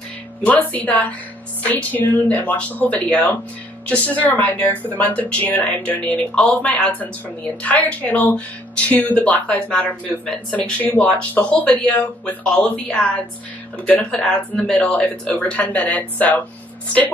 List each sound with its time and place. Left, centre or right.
0.5 s speech: left